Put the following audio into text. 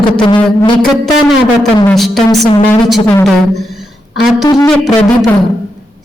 ലോകത്തിന് നികത്താനാവാത്ത നഷ്ടം സമ്മാനിച്ചുകൊണ്ട് അതുല്യ പ്രതിഭ.